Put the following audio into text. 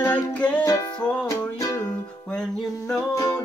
I care for you when you know.